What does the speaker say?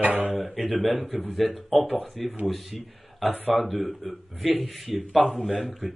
Et de même que vous êtes emportés vous aussi afin de vérifier par vous-même que